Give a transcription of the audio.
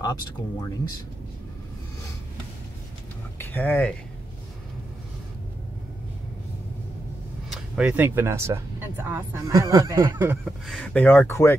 Obstacle warnings. Okay. What do you think, Vanessa? It's awesome. I love it. They are quick.